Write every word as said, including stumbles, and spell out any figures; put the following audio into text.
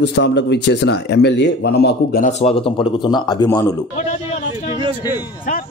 శంకుస్థాపనకు విచ్చేసిన ఎమ్మెల్యే వనమాకు ఘన స్వాగతం పలుకుతున్న అభిమానులు.